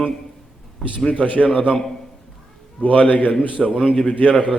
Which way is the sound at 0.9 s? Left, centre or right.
Left.